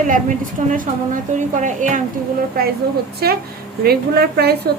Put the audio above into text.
ল্যাবমেড স্টোনের সমন্বয় তৈরি করা এই আংটিগুলোর প্রাইসও হচ্ছে রেগুলার প্রাইস।